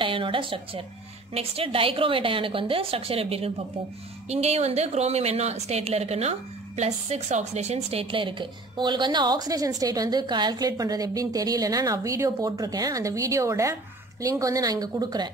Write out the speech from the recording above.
அயனோட structure. Next dichromate அயனுக்கு வந்து structure எப்படி இருக்குன்னு பார்ப்போம். இங்கேயும் வந்து குரோமியம் என்ன ஸ்டேட்ல இருக்குன்னா +6 ஆக்சிடேஷன் ஸ்டேட்ல இருக்கு. உங்களுக்கு வந்து ஆக்சிடேஷன் ஸ்டேட் வந்து கால்குலேட் பண்றது எப்படின்னு தெரியலன்னா நான் வீடியோ போட்டிருக்கேன். அந்த வீடியோவோட லிங்க் வந்து நான் இங்கே கொடுக்குறேன்.